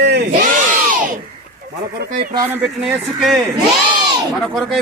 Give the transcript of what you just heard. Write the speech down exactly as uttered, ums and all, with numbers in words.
మన కొరకై ప్రాణం పెట్టిన యేసుకే, మన కొరకై.